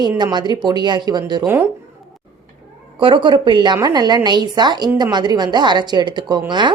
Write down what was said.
இந்த மாதிரி பொடியாகி வந்துடும். கொரகொரப்பு இல்லாமல் நல்லா நைஸாக இந்த மாதிரி வந்து அரைச்சி எடுத்துக்கோங்க.